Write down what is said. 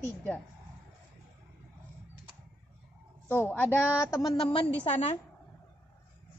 3. Tuh, ada teman-teman di sana.